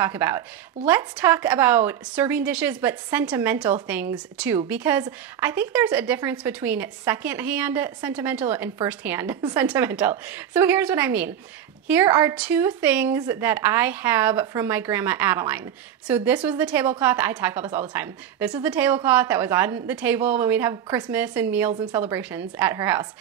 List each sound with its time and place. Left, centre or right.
0.0 s a woman's voice: centre